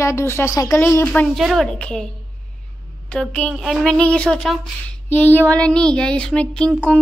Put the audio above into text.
दूसरा साइकिल है, ये पंचर हो रखे है। तो किंग एंड मैंने ये सोचा ये वाला नहीं है, इसमें किंग कॉन्ग।